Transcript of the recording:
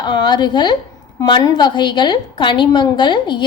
ஆறுகள், மண் வகைகள், கனிமங்கள்,